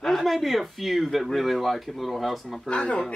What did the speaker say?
There's maybe a few that really like Little House on the Prairie.